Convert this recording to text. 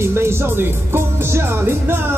美少女宫下玲奈。